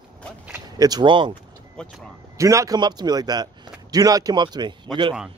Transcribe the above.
What? It's wrong. What's wrong? Do not come up to me like that. Do not come up to me. What's wrong?